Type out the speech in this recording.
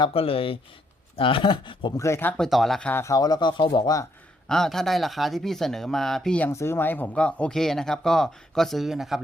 ก็เลย ผมเคยทักไปต่อราคาเขาแล้วก็เขาบอกว่าถ้าได้ราคาที่พี่เสนอมาพี่ยังซื้อไหมผมก็โอเคนะครับ ก็ซื้อนะครับ